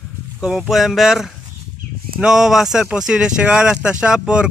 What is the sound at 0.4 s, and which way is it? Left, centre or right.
Speech, centre.